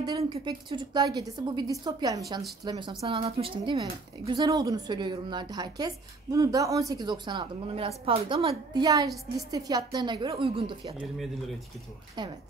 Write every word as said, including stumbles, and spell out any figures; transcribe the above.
Haydar'ın Köpekli Çocuklar Gecesi. Bu bir distopyaymış yanlış hatırlamıyorsam. Sana anlatmıştım değil mi? Güzel olduğunu söylüyor yorumlarda herkes. Bunu da on sekiz doksan aldım. Bunu biraz pahalıydı ama diğer liste fiyatlarına göre uygundu fiyatı. yirmi yedi lira etiketi var. Evet.